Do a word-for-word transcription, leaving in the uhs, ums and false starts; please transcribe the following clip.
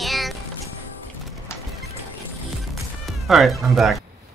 Alright, I'm back.